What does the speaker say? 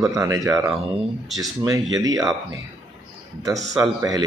बताने जा रहा हूं जिसमें यदि आपने 10 साल पहले।